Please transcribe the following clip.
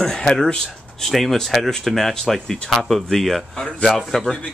Headers, stainless headers to match like the top of the valve cover.